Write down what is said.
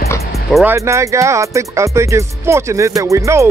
But right now, guys, I think it's fortunate that we know